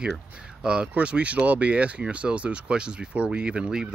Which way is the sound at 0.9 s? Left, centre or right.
Right.